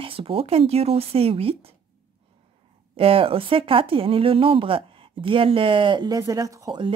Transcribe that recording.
نحسبو كنديرو C 8 C 4، يعني le nombre ديال les.